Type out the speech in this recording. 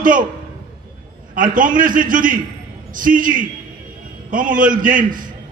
আর কংগ্রেসের যদি CG, Commonwealth games.